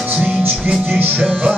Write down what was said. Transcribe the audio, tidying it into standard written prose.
Svíčky tiše.